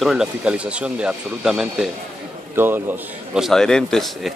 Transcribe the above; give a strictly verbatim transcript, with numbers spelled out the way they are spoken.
La fiscalización de absolutamente todos los, los adherentes.